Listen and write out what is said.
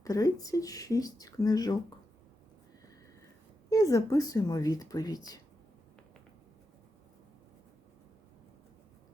36 книжок. І записуємо відповідь.